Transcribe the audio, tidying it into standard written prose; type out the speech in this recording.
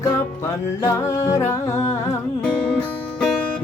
Kapalaran.